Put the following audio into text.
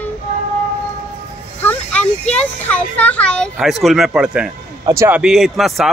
हम MTS Khalsa high school में पढ़ते हैं। अच्छा, अभी ये इतना साफ।